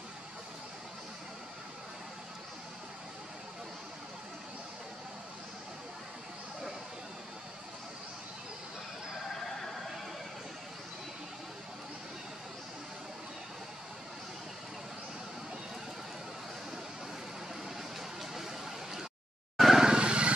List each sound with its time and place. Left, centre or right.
18.2 s a sound: centre
19.5 s vehicle: centre
19.8 s vehicle: centre
20.1 s vehicle: right